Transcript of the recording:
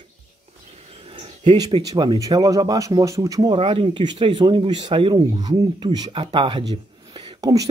Respectivamente. O relógio abaixo mostra o último horário em que os três ônibus saíram juntos à tarde. Como os